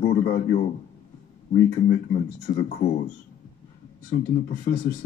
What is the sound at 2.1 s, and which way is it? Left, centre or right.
Speech, left.